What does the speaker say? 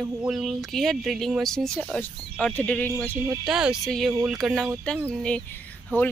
Whole की है drilling machine से, अर्थ ड्रिलिंग मशीन होता है, उससे ये होल करना होता है। हमने होल।